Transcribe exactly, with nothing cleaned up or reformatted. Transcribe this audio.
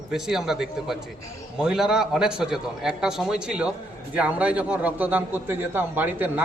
বেশি আমরা দেখতে পাচ্ছি। মহিলারা অনেক সচেতন। একটা সময় ছিল যে আমরাই যখন রক্তদান করতে যেতাম, বাড়িতে না।